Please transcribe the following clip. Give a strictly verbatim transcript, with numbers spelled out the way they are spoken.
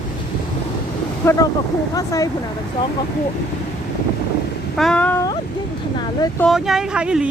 เพิ่นเอากระคูมาใส่พุ่นน่ะกันสองกระคู ป๊าดเก่งขนาดเลยโตใหญ่ค่ะอีหลี